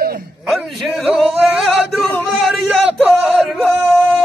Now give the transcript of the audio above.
عمشي ضياد ومريا طالبة.